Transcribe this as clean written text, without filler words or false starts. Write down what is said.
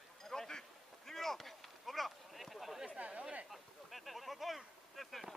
Dobry, Nimiro! Dobra! Poj, już!